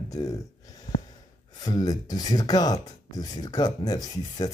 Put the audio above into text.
في ال 2 sur 4، 2 sur 4، 9 6 7.